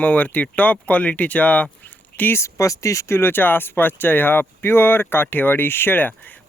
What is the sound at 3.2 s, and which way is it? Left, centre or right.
Speech, left.